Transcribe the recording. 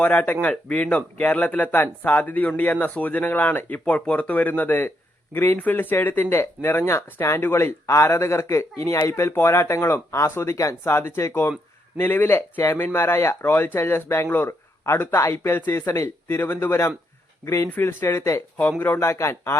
പോരാട്ടങ്ങൾ വീണ്ടും കേരളത്തിലെത്താൻ സാധ്യതയുണ്ട് എന്ന സൂചനകളാണ് ഇപ്പോൾ പുറത്തുവരുന്നത്. ഗ്രീൻഫീൽഡ് സ്റ്റേഡിയത്തിന്റെ നിറഞ്ഞ സ്റ്റാൻഡുകളിൽ ആരാധകർക്ക് ഇനി IPL പോരാട്ടങ്ങളും ആസ്വദിക്കാൻ സാധിച്ചേക്കും. നിലവിലെ ചാമ്പ്യന്മാരായ റോയൽ ചലഞ്ചേഴ്സ് ബാംഗ്ലൂർ അടുത്ത IPL സീസണിൽ തിരുവനന്തപുരം ഗ്രീൻഫീൽഡ് സ്റ്റേഡിയത്തെ ഹോം ഗ്രൗണ്ടാക്കാൻ.